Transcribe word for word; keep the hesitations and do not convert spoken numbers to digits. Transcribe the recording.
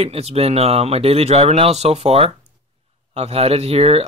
It's been uh, my daily driver now so far. I've had it here.